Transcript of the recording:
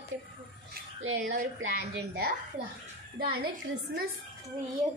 പോലെയുള്ള ഒരു പ്ലാന്റ് ഉണ്ട്. ഇതാണ് ക്രിസ്മസ് ട്രീ.